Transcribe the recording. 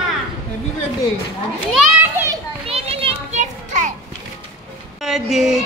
Happy birthday. तेरे लिए gift है। Birthday.